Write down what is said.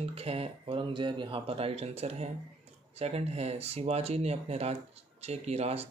ख औरंगजेब यहाँ पर राइट आंसर है। सेकंड है, शिवाजी ने अपने राज्य की राजधानी।